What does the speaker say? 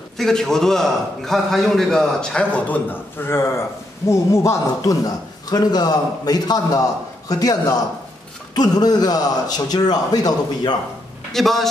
这个铁锅炖，你看它用这个柴火炖的，就是木棒子炖的，和那个煤炭的和电的炖出那个小鸡儿啊，味道都不一样。一般。